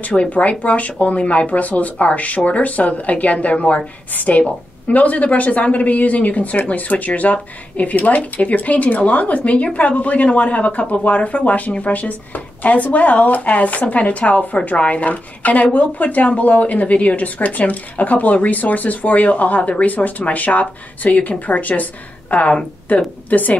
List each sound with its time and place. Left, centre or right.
0.3 s speech: left